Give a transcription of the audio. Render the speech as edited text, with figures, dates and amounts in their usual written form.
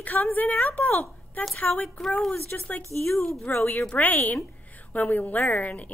Becomes an apple. That's how it grows, just like you grow your brain when we learn.